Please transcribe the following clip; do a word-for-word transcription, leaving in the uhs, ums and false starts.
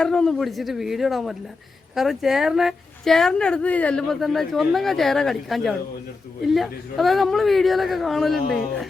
ചേരനൊന്നും പിടിച്ചിട്ട് വീഡിയോ ഇടാൻ പറ്റില്ല. കാരണം ചേരനെ ചേരന്റെ അടുത്ത് ചെല്ലുമ്പോൾ തന്നെ ഒന്നങ്ങ ചേര കടിക്കാൻ ചാടും. ഇല്ല, അതായത് നമ്മൾ വീഡിയോയിലൊക്കെ കാണലുണ്ട്.